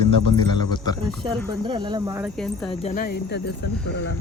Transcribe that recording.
ಇಂದ ಬಂದಿಲ್ಲೆಲ್ಲ ಬರ್ತಾರೆ. ರಶಲ್ಲಿ ಬಂದರೆ ಅಲ್ಲೆಲ್ಲ ಮಾಡೋಕ್ಕೆ ಅಂತ ಜನ ಇಂಥ ದೇವಸ್ಥಾನಕ್ಕೆ ಬರೋಲ್ಲ.